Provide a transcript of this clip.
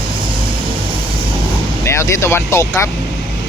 แนวทิศตะวันตกครับ